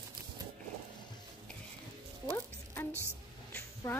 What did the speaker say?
Whoops, I'm just trying.